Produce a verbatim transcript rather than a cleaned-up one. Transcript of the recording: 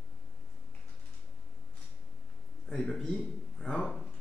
Allez, papy, voilà.